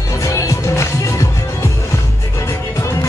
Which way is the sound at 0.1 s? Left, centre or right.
Left.